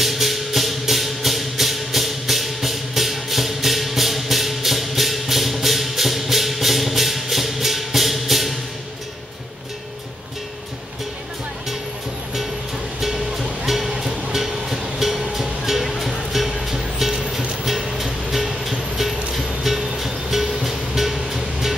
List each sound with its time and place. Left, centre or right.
0.0 s music: centre
13.0 s music: centre
15.8 s music: centre
17.1 s music: right
17.8 s music: centre